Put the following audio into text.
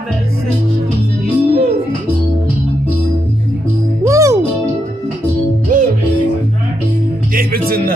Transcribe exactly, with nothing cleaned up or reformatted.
Message. Woo! Woo! David's in the